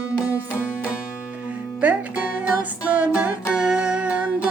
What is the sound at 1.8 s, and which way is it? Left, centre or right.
Music, right.